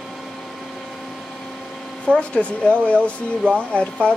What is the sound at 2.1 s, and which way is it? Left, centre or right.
Speech, left.